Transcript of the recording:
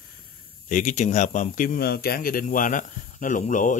Thì cái trường hợp mà cái cán cái đinh qua đó nó lủng lỗ.